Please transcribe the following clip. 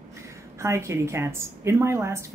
Hi kitty cats. In my last